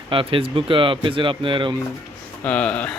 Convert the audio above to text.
Facebook পেজের আপনার।